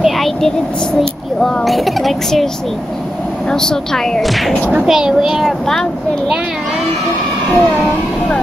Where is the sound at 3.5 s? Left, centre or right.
Centre.